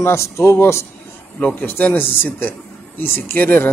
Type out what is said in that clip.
Tubos, lo que usted necesite. Y si quiere